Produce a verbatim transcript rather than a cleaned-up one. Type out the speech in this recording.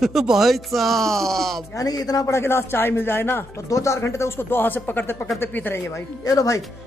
भाई साहब, यानी कि इतना बड़ा गिलास चाय मिल जाए ना तो दो चार घंटे तक उसको दो हाथ से पकड़ते पकड़ते पीते रहिए भाई। ये लो भाई।